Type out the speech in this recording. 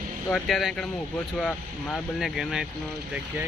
તો અત્યારે અહીં હું ઊભો છું આ માર્બલને ગ્રેનાઇટનો જગ્યાએ.